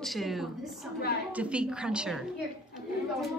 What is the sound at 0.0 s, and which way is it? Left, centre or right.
A woman's voice, centre.